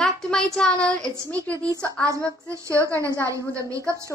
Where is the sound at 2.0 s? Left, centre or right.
Right.